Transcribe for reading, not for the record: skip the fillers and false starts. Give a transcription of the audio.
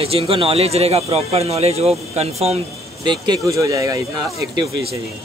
जिनको नॉलेज रहेगा, proper knowledge, वो कंफर्म देख के खुश हो जाएगा, इतना एक्टिव फिश है ये।